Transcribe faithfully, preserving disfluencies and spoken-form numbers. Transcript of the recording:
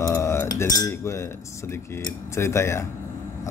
Uh, jadi gue sedikit cerita ya.